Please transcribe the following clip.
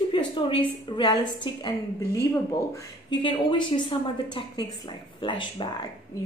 Keep your stories realistic and believable, you can always use some other techniques like flashback.